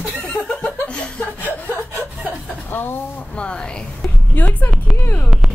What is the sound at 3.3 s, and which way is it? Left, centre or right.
Speech, centre.